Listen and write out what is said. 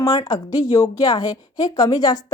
प्रमाण अगदी योग्य आहे. हे कमी जास्त.